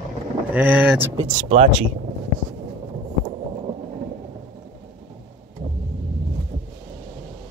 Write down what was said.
Yeah, it's a bit splotchy.